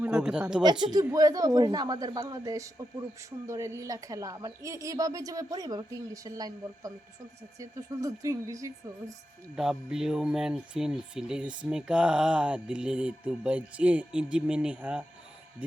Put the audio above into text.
কবিতা তো বলছি। আচ্ছা, তুই বয়ে যাওয়া পড়ে না, আমাদের বাংলাদেশ অপরূপ সুন্দরের লীলা খেলা, মানে এইভাবে যেভাবে পড়ে এভাবে একটা ইংলিশের লাইন বলতো, আমি একটু শুনতে চাচ্ছি। এত সুন্দর তুই English শিখছিস। W man fin fin is meka Delhi tu bachi indi meni ha.